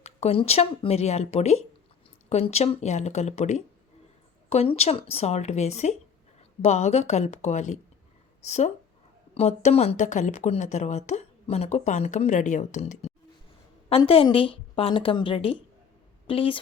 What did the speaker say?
కొంచెం మిరియాల పొడి, కొంచెం యాలకుల పొడి, కొంచెం సాల్ట్ వేసి బాగా కలుపుకోవాలి. సో మొత్తం అంతా కలుపుకున్న తర్వాత మనకు పానకం రెడీ అవుతుంది. అంతే అండి, పానకం రెడీ. ప్లీజ్.